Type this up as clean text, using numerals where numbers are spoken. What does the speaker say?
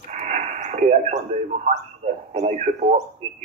Okay, excellent, Dave. Well, thanks for the nice report.